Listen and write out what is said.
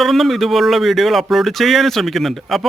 തുടർന്നും ഇതുപോലുള്ള വീഡിയോകൾ അപ്ലോഡ് ചെയ്യാനും ശ്രമിക്കുന്നുണ്ട്. അപ്പോൾ